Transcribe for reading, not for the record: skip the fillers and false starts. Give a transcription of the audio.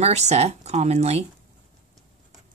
MRSA commonly.